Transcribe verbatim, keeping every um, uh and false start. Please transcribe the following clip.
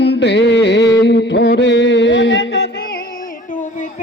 রে উঠরে। যদি ডুবিতে।